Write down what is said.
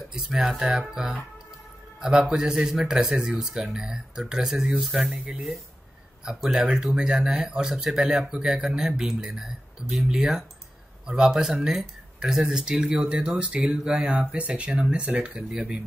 इसमें आता है आपका। अब आपको जैसे इसमें ट्रेसेस यूज़ करने हैं तो ट्रेसेस यूज़ करने के लिए आपको लेवल 2 में जाना है और सबसे पहले आपको क्या करना है, बीम लेना है। तो बीम लिया और वापस हमने ट्रेसेस स्टील के होते हैं तो स्टील का यहाँ पे सेक्शन हमने सेलेक्ट कर लिया बीम।